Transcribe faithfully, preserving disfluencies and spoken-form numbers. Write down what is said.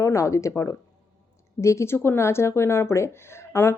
নাও দিতে পারো। দিয়ে কিছুক্ষণ নাড়াচাড়া করে নেওয়ার পরে আমার।